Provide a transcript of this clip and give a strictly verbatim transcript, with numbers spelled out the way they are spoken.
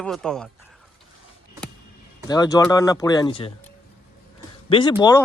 তোমার। দেখো জলটা না পড়ে নিচে, বেশি বড়।